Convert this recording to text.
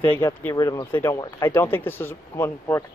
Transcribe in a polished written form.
You have to get rid of them if they don't work. I don't think this is one work.